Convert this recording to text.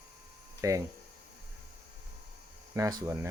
แปลง หน้าสวนนะ